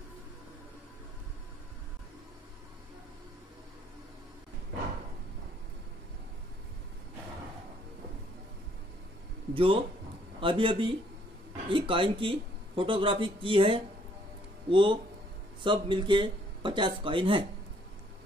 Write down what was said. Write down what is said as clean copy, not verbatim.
जो अभी अभी ये कॉइन की फोटोग्राफी की है वो सब मिलके 50 कॉइन है।